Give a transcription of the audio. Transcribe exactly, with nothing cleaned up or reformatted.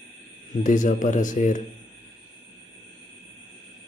Desaparecer.